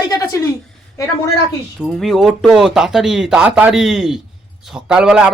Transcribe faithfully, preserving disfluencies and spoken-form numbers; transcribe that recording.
কেটেছিলি, এটা মনে রাখিস। তুমি ওঠো তাড়াতাড়ি তাড়াতাড়ি, সকালবেলা।